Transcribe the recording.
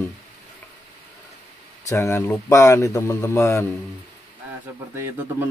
Jangan lupa nih teman-teman. Nah, seperti itu teman.